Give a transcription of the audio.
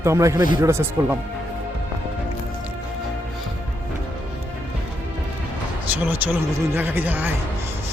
তো আমরা এখানে ভিডিওটা শেষ করলাম। চলো চলো নতুন জায়গায় যাই।